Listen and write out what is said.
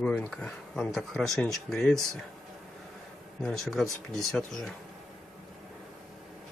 Фиговинка. Она так хорошенечко греется. Наверное, градусов 50 уже.